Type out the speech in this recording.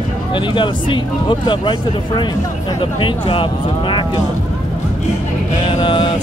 And he got a seat hooked up right to the frame, and the paint job is immaculate. And